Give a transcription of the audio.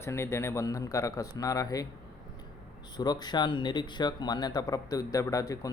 देणे बंधनकारक असणार आहे. सुरक्षा निरीक्षक मान्यताप्राप्त विद्यापीठाचे.